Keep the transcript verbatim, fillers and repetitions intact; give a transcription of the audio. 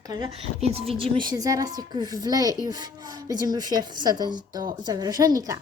Więc widzimy się zaraz, jak już wleję, już będziemy już je wsadzać do zamrażalnika.